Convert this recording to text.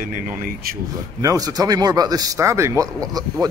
On each other. No, so tell me more about this stabbing. What